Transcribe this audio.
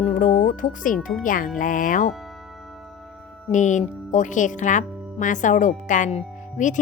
รู้ทุกสิ่งทุกอย่างแล้ว นีน โอเคครับ มาสรุปกัน วิธี